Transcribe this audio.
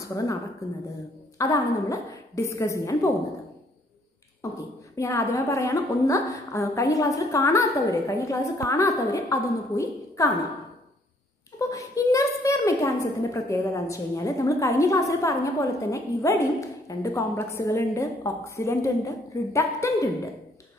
നടക്കുന്നത്, അതാണ് നമ്മൾ ഡിസ്കസ് ചെയ്യാൻ പോകുന്നത്. ഓക്കെ, ഞാൻ ആദ്യമേ പറയാണ്, ഒന്ന് കഴിഞ്ഞ ക്ലാസ്സിൽ കാണാത്തവർ അതൊന്ന് പോയി കാണാം. അപ്പോൾ ഇന്നർ സ്ഫിയർ മെക്കാനിസത്തിന്റെ പ്രത്യേകത എന്താണെന്ന് വെച്ച് കഴിഞ്ഞാൽ നമ്മൾ കഴിഞ്ഞ ക്ലാസ്സിൽ പറഞ്ഞ പോലെ തന്നെ ഇവിടെയും രണ്ട് കോംപ്ലക്സുകളുണ്ട്, ഓക്സിഡന്റ് ഉണ്ട്, റിഡക്റ്റന്റ് ഉണ്ട്.